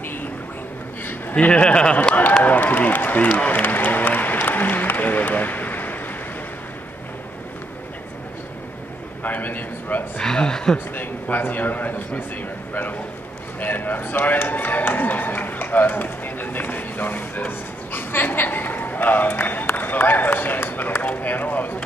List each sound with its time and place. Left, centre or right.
1.5 s speech: left
2.4 s speech: left
3.3 s applause: left
9.2 s a man's voice: left
10.2 s speech: centre
11.0 s a man's voice: left
13.6 s a man's voice: left